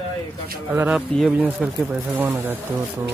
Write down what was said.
अगर आप ये बिजनेस करके पैसा कमाना चाहते हो तो।